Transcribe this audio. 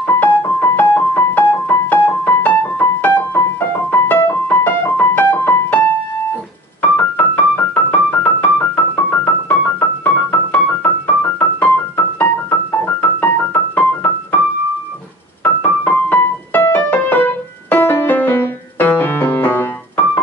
(no speech)